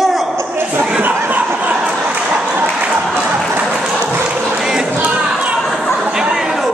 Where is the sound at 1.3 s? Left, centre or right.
Right.